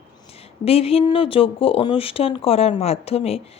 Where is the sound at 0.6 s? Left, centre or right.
Left.